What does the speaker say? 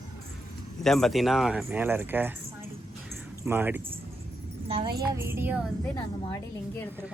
இதான் பார்த்தீங்கன்னா மேலே இருக்க மாடி. நிறைய வீடியோ வந்து நாங்கள் மாடியில் எங்கே எடுத்திருக்கோம்.